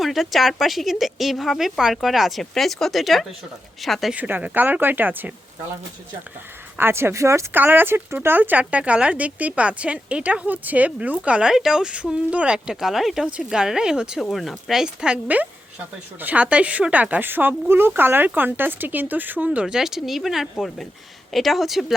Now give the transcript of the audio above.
এটা চারপাশে কিন্তু এভাবে পার করা আছে। প্রাইস কত এটা? 2700 টাকা। 2700 টাকা। কালার কয়টা আছে? কালার হচ্ছে চারটা। আচ্ছা ভিউয়ার্স, কালার আছে টোটাল চারটা কালার দেখতেই পাচ্ছেন। এটা হচ্ছে ব্লু কালার, এটাও সুন্দর একটা কালার। এটা হচ্ছে গারারা, এ হচ্ছে ওড়না। প্রাইস থাকবে 2700 টাকা। 2700 টাকা। সবগুলো কালার কন্ট্রাস্টই কিন্তু সুন্দর, জাস্ট নিবেন আর পরবেন। এটা হচ্ছে।